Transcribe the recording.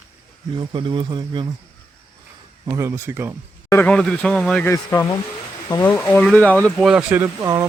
അയ്യോ, അടിപൊളി സ്ഥലമൊക്കെയാണ്. നമുക്ക് ബസ്സിൽ കയറാം. ഇടയ്ക്ക് നമ്മൾ തിരിച്ചു നന്നായി ഗൈസ്. കാരണം നമ്മൾ ഓൾറെഡി രാവിലെ പോയ അക്ഷയിൽ.